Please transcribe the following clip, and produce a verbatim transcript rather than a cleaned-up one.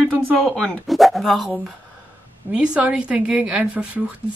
Und so und warum? Wie soll ich denn gegen einen verfluchten